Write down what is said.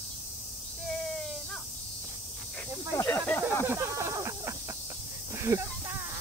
せーの。やっぱり。